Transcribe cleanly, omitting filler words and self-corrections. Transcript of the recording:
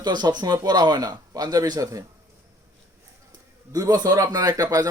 তো সবসময় পরা হয় না পাঞ্জাবির সাথে। 2 বছর আপনারা একটা পায়জামা।